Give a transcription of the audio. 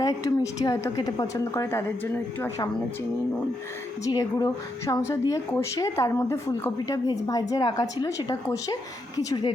একটু মিষ্টি হয়তো খেতে পছন্দ করে তাদের জন্য একটু আর সামান্য চিনি, নুন, জিরে গুঁড়ো সমস্ত দিয়ে কষে তার মধ্যে ফুলকপিটা ভেজে রাখা ছিল সেটা কষে খিচুড়িতে।